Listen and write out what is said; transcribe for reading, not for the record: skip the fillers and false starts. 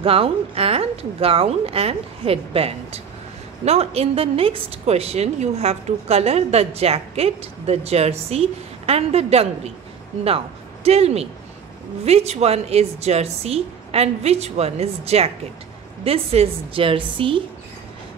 Gown and gown and headband. Now in the next question you have to color the jacket, the jersey and the dungaree. Now tell me which one is jersey and which one is jacket. This is jersey.